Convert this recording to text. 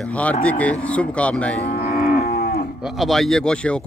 हार्दिक शुभकामनाएं। अब आइए गौ सेवकों।